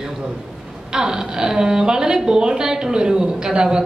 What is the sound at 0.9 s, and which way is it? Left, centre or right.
A woman's voice, right.